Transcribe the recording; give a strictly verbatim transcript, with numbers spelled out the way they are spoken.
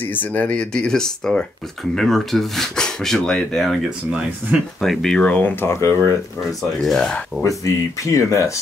In any Adidas store. With commemorative, we should lay it down and get some nice like B-roll and talk over it. Where it's like, Yeah. with the P M S.